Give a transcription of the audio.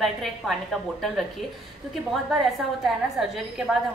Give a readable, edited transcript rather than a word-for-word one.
Better एक पानी का बोतल रखिए, क्योंकि बहुत बार ऐसा होता है ना सर्जरी के बाद।